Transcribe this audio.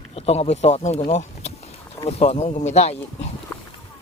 ก็ต้องเอาไปสอดนู่นก่อนเนาะ ถ้าไม่สอดนู่นก็ไม่ได้อีก